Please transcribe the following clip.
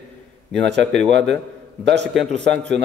din acea perioadă, dar și pentru sancționarea.